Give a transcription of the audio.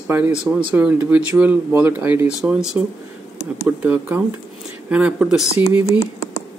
Expiry so and so, individual wallet ID so and so. I put the account and I put the CVV.